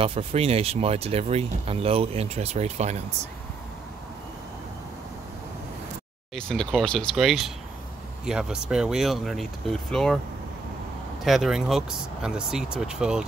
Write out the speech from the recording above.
Offer free nationwide delivery and low interest rate finance. Space in the Corsa is great. You have a spare wheel underneath the boot floor, tethering hooks, and the seats which fold.